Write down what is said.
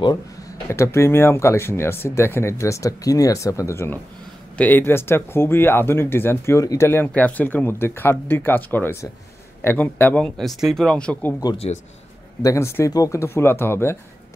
পর একটা premium collection নিয়ে আসছি। দেখেন এই ড্রেসটা কী নিয়ে আসছে আপনাদের জন্য। তো এই ড্রেসটা খুবই আধুনিক design, pure Italian crap সিল্কের মধ্যে খাড্ডি কাজ করা হয়েছে এবং স্লিপের অংশ খুব গর্জিয়াস। দেখেন স্লিপও কিন্তু ফুল হাতা হবে।